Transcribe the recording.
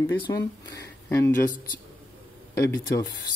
This one, and just a bit of